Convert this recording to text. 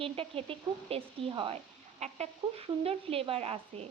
চিকেনটা খেতে খুব টেস্টি হয়, একটা খুব সুন্দর ফ্লেভার আসে।